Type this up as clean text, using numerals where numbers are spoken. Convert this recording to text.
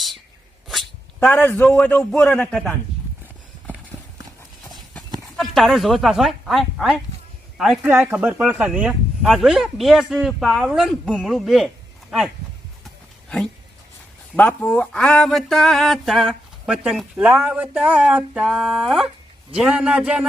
તારે જોવું હોય તો ઊભો રહે નકર તાને. તારે જોવું હોય પાછો આય આય આય આય કે આય, ખબર પડે તને. આ જોઈએ બે છે, પાવડો ને ભૂમડું બે. આય હઈ. બાપુ આવતા હતા, પતંગ લાવતા હતા, જેના જેના.